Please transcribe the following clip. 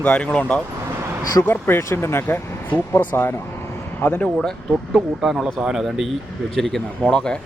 കാര്യങ്ങളും ഉണ്ടാവും. Sugar പേഷ്യൻറ്റിനൊക്കെ super സാധനമാണ്. അതിന്റെ കൂടെ തൊട്ട് കൂട്ടാനുള്ള സാധനം അതുകൊണ്ട് ഈ വെച്ചിരിക്കുന്ന മുളക്.